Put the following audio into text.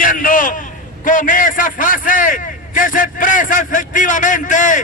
Con esa frase que se expresa efectivamente.